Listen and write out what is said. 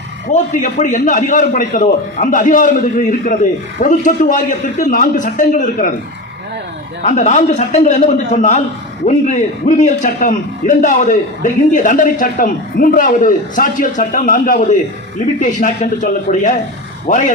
Court எப்படி என்ன அதிகாரம் படைத்ததோ அந்த அதிகாரம் இதுக்கு இருக்கிறது. பொது சொத்து வாரியத்திற்கு 4 சட்டங்கள் இருக்கிறது. அந்த 4 சட்டங்கள் என்னவென்று சொன்னால், ஒன்று உரிமையல் சட்டம், இரண்டாவது இந்திய தண்டனை சட்டம், மூன்றாவது சாட்சியல் சட்டம், நான்காவது லிமிடேஷன் ஆக்ட் என்று சொல்லக்கூடிய வரையறை.